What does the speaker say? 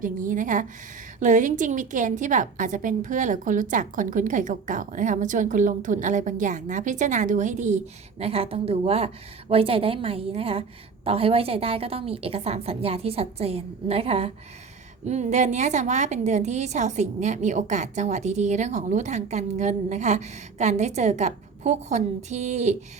อย่างนี้นะคะ หรือจริงๆ มีเกณฑ์ที่แบบอาจจะเป็นเพื่อนหรือคนรู้จักคนคุ้นเคยเก่าๆนะคะมาชวนคุณลงทุนอะไรบางอย่างนะ พิจารณาดูให้ดีนะคะ ต้องดูว่าไว้ใจได้ไหมนะคะ ต่อให้ไว้ใจได้ก็ต้องมีเอกสารสัญญาที่ชัดเจนนะคะ เดือนนี้อาจารย์ว่าเป็นเดือนที่ชาวสิงห์เนี่ยมีโอกาสจังหวะดีๆ เรื่องของลู่ทางการเงินนะคะ การได้เจอกับผู้คนที่